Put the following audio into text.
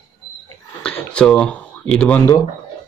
So ಇದು ಬಂದು.